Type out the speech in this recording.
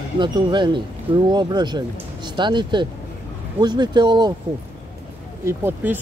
Naduveni i uobraženi. Stanite, uzmite olovku i potpišite.